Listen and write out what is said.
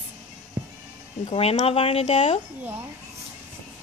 Grandma Varnadoe? Yes.